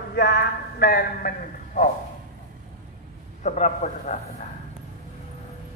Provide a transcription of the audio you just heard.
យ៉ាងដែលមិនខុសសម្រាប់ពុទ្ធសាសនា។